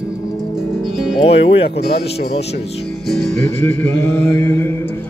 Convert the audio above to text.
Ovo je ujak od Radiše Uroševića. Ne čekaj me.